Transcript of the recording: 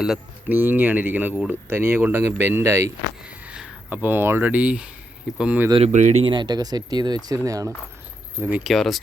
നല്ല നീങ്ങിയാണ് ഇരിക്കുന്നത് കൂട്, തനിയെ കൊണ്ടങ്ങ് ബെൻഡായി. അപ്പോൾ ഓൾറെഡി ഇപ്പം ഇതൊരു ബ്രീഡിങ്ങിനായിട്ടൊക്കെ സെറ്റ് ചെയ്ത് വെച്ചിരുന്നതാണ്. ഇത് മിക്കവാറും.